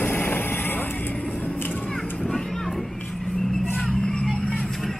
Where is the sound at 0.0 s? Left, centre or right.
Left.